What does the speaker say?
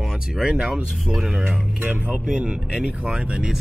Want to. Right now, I'm just floating around. Okay, I'm helping any client that needs.